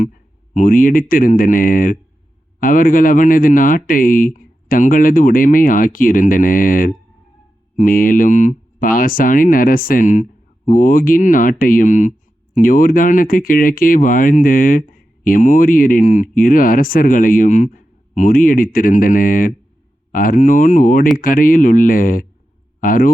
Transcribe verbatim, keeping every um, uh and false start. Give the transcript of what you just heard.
முறியடித்திருந்தனர். அவர்கள் அவனது நாட்டை தங்களது உடைமை ஆக்கியிருந்தனர். மேலும் பாசானின் அரசன் ஓகின் நாட்டையும் யோர்தானுக்கு கிழக்கே வாழ்ந்த எமோரியரின் இரு அரசர்களையும் முறியடித்திருந்தனர். அர்னோன் ஓடைக்கரையில் உள்ள அரோ.